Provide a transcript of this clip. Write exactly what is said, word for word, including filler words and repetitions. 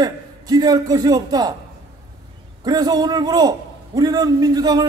기대할 것이 없다. 그래서 오늘부로 우리는 민주당을